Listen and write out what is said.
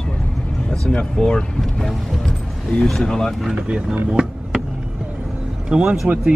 That's an F4. They used it a lot during the Vietnam War. The ones with the